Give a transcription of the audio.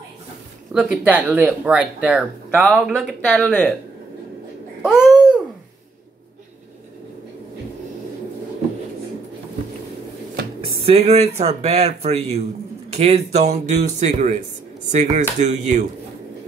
Look at that lip right there, dog. Look at that lip. Ooh. Cigarettes are bad for you. Kids don't do cigarettes. Cigarettes do you.